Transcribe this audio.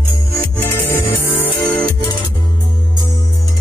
(no speech)